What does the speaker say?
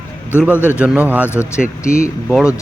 দুর্বলদের জন্য হজ হচ্ছে একটি বড়।